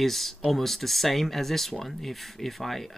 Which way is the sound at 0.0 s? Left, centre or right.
Centre.